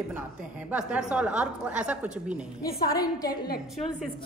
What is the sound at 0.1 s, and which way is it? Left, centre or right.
A woman's voice, centre.